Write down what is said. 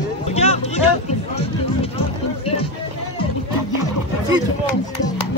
Regarde, regarde.